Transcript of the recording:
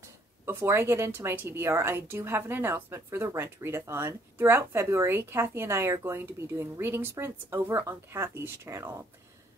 Before I get into my TBR, I do have an announcement for the Rent Readathon. Throughout February, Kathy and I are going to be doing reading sprints over on Kathy's channel.